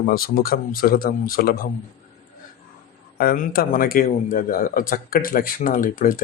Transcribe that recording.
సుముఖం సుహృతం సులభం, అదంతా మనకే ఉంది. అది చక్కటి లక్షణాలు ఎప్పుడైతే.